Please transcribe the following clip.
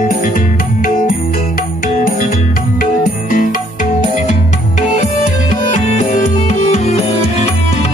(no speech)